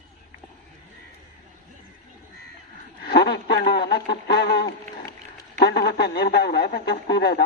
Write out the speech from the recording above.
सुरेख चेंडू, नक्कीच यावेळी चेंडू होते निर्धाव. धावसंख्या स्थिर आहे.